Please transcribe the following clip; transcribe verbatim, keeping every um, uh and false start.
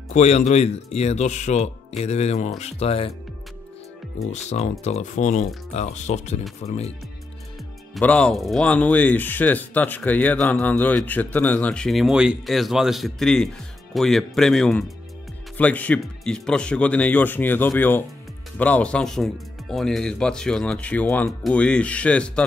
Koji Android je došao i da vidimo šta je u samom telefonu. Evo, software information. Bravo, One U I šest tačka jedan, Android četrnaest, znači ni moj S dvadeset tri koji je premium flagship iz prošle godine još nije dobio. Bravo Samsung, on je izbacio, znači, One U I šest.